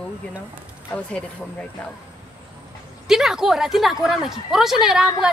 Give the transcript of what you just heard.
You know, I was headed home right now. Tindakora, tindakora naki? Oroche nere ambwate.